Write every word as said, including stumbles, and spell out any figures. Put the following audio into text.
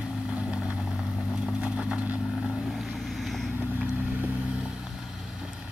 (no speech)